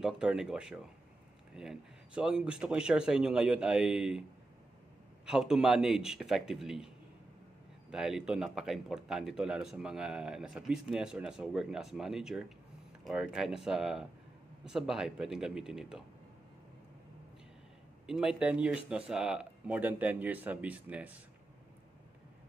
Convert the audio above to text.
Dr. Negosyo. Ayan. So, ang gusto kong i-share sa inyo ngayon ay how to manage effectively. Dahil ito, napaka-importante ito lalo sa mga nasa business or nasa work na as manager or kahit nasa bahay, pwedeng gamitin ito. In my 10 years, no, sa more than 10 years sa business,